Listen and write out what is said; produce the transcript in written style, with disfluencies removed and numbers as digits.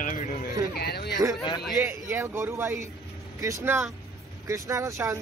ये गोरू भाई, कृष्णा, कृष्णा का शान।